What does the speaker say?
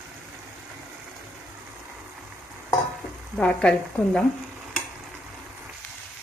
బాగా కలుపుకుందాం.